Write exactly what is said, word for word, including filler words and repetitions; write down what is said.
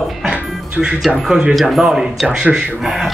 就是讲科学、讲道理、讲事实嘛。